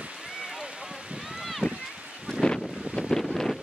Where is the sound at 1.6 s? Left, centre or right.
Right.